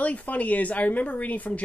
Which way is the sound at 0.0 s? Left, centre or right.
Left.